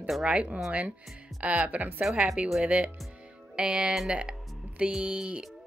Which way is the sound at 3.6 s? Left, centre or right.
Centre.